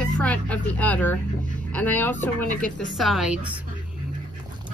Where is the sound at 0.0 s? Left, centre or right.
Centre.